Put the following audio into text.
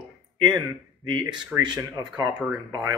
in the excretion of copper and bile.